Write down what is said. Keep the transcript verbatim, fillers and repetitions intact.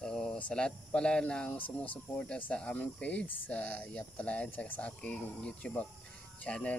So sa lahat pala ng sumusuporta sa aming page, sa Yap Talayan, sa, sa aking YouTube channel.